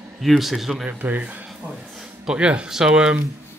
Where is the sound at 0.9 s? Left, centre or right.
Right.